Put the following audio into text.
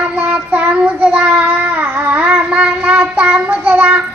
मानाचा मुजरा, मानाचा मुजरा.